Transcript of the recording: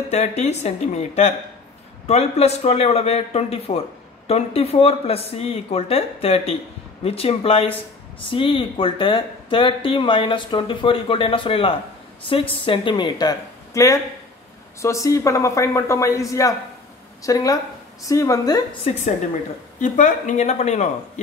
30 centimeter. 12 plus 12 எவ்வளவு? 24. 24 plus c equal to 30, which implies c equal to 30 minus 24 equal to என்ன சொல்லிடலாம்? 6 centimeter. Clear? So c இப்போ நம்ம find பண்ணிட்டோமா ஈஸியா? சரிங்களா? C வந்து 6 சென்டிமீட்டர். இப்போ நீங்கள் என்ன பண்ணிடணும்?